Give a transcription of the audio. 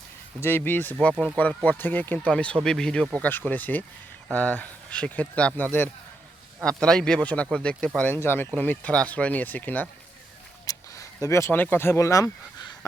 যেই বীজ বপন করার পর থেকে কিন্তু আমি ছবি ভিডিও প্রকাশ করেছি। সেক্ষেত্রে আপনারাই বিবেচনা করে দেখতে পারেন যে আমি কোনো মিথ্যার আশ্রয় নিয়েছি কিনা। তো ভিউয়ার্স, অনেক কথাই বললাম।